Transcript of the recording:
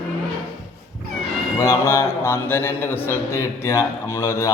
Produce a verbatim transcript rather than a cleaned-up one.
അപ്പോൾ നമ്മളെ നന്ദനന്റെ റിസൾട്ട് കിട്ടിയ നമ്മളൊരു.